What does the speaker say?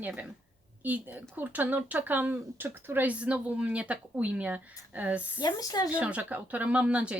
Nie wiem. I kurczę, no czekam, czy któraś znowu mnie tak ujmie z Ja myślę, że książek autora. Mam nadzieję.